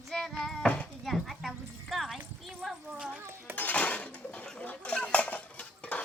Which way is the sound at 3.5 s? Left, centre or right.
Left.